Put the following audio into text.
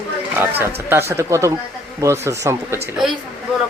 আচ্ছা আচ্ছা, তার সাথে কত বছর সম্পর্ক ছিল? এই মনে।